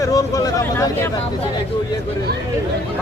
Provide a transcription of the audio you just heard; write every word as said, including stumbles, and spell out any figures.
Role করলে।